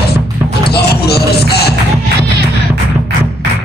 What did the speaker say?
But come on the other side.